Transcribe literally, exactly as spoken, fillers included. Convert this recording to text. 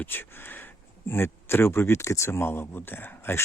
Не три обробітки це мало буде. А якщо